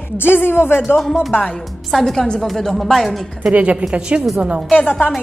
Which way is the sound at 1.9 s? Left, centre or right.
Centre.